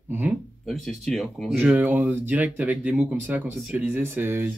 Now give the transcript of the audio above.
T'as vu, c'est stylé, hein, comment Direct avec des mots comme ça, conceptualisés, c'est.